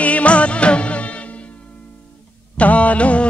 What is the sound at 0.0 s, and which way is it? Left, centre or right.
Music of bollywood, left.